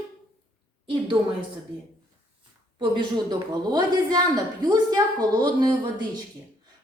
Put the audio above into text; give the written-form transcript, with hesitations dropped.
І думає собі: побіжу до колодязя, нап'юся холодної водички.